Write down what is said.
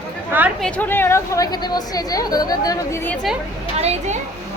আর পেছনে ওরা সবাই খেতে বসছে, এই যে ওদের দিয়ে দিয়েছে। আর এই যে।